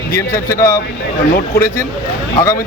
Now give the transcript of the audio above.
DM সাহেব সেটা note করেছেন। আগামী।